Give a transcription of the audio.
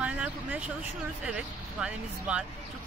Kütüphaneler kurmaya çalışıyoruz. Evet, kütüphanemiz var. Çok